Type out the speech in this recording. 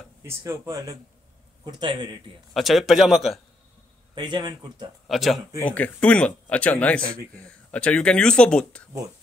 इसके ऊपर अलग कुर्ता वेराइटी है। अच्छा, ये पजामा का है, पैजामा एंड कुर्ता। अच्छा, okay, 2 in 1। अच्छा, नाइस। अच्छा, you can use for both. Both.